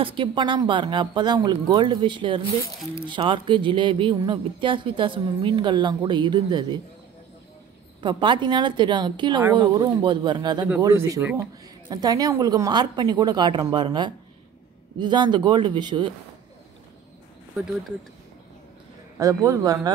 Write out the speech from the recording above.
Skip பண்ணாமல் பாருங்கள், அப்போ தான் உங்களுக்கு கோல்டு ஃபிஷ்லேருந்து ஷார்க்கு, ஜிலேபி, இன்னும் வித்தியாச வித்தியாச மீன்கள்லாம் கூட இருந்தது. இப்போ பார்த்தீங்கனாலே தெரியும், அங்கே கீழே உருவும் போது பாருங்கள், அதான் கோல்டு ஃபிஷ் வரும். நான் தனியாக உங்களுக்கு மார்க் பண்ணி கூட காட்டுறேன் பாருங்கள். இதுதான் அந்த கோல்டு ஃபிஷ்ஷு. அதை போது பாருங்கள்.